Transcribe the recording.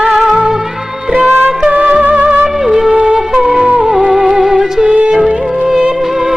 วตราการอยู่คู่ชีวิต